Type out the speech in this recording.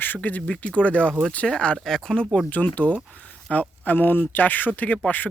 500 KG বিক্রি করে দেওয়া হয়েছে। আর এখনও পর্যন্ত এমন 400 থেকে 500।